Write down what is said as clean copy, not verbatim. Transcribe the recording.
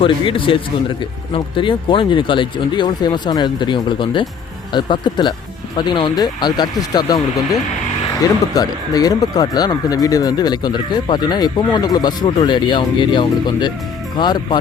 ஒரு வீடு சேல்ஸுக்கு வந்திருக்கு. நமக்கு தெரியும் கோணஞ்சினி காலேஜ் வந்து எவ்வளோ ஃபேமஸான இடம்னு தெரியும் உங்களுக்கு வந்து. அது பக்கத்தில் பார்த்தீங்கன்னா வந்து அதுக்கு அடுத்த ஸ்டாப் தான் உங்களுக்கு வந்து எறும்புக்காடு. இந்த எறும்புக்காட்டில் தான் நமக்கு இந்த வீடு வந்து விலைக்கு வந்திருக்கு. பார்த்தீங்கன்னா எப்பவுமே வந்து உங்களுக்கு பஸ் ரூட்டோட ஏரியா, அவங்க ஏரியா உங்களுக்கு வந்து கார்.